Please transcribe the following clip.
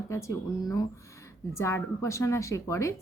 কাছে অন্য যার উপাসনা সে করে।